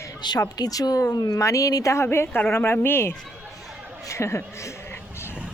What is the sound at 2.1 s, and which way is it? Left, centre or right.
A woman's voice, left.